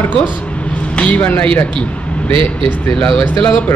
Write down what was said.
Marcos y van a ir aquí, de este lado a este lado, pero